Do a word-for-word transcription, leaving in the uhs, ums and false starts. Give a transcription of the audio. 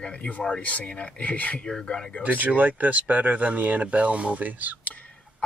You've already seen it. You're gonna go see it. Did you like this better than the Annabelle movies?